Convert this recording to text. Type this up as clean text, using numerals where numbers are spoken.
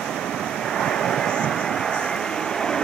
(no speech)